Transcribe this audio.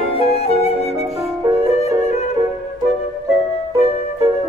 (no speech)